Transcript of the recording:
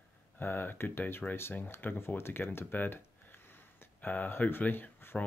Good day's racing. Looking forward to getting to bed. Hopefully from